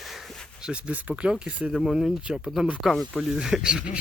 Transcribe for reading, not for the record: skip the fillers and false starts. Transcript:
Щось без покльовки сидимо, ну нічого, потім руками полізе, якщо.